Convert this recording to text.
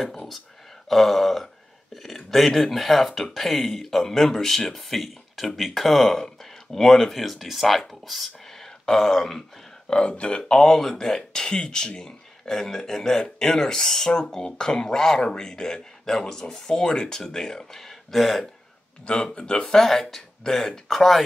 Disciples, they didn't have to pay a membership fee to become one of his disciples. All of that teaching and that inner circle camaraderie that was afforded to them, that the fact that Christ